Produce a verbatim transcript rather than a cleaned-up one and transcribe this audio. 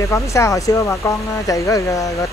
Con biết sao hồi xưa mà con chạy rồi, rồi, rồi.